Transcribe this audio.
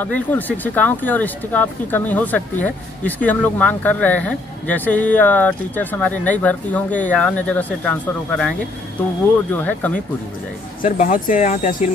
बिल्कुल, शिक्षिकाओं की और स्टाफ की कमी हो सकती है, इसकी हम लोग मांग कर रहे हैं। जैसे ही टीचर्स हमारे नई भर्ती होंगे या अन्य जगह से ट्रांसफर होकर आएंगे तो वो जो है कमी पूरी हो जाएगी। सर, बहुत से यहाँ तहसील।